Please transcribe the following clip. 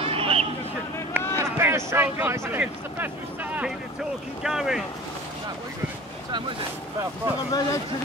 That's better shape, guys, isn't it? It's the best we've set out. Keep the talking going. Sam, what is it?